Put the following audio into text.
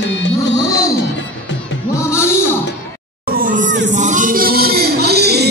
वाह।